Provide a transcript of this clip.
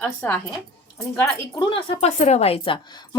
असं आहे आणि गळा इकडून असा पसरवायचा.